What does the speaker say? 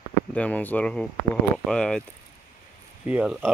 ده منظره وهو قاعد في الأرض.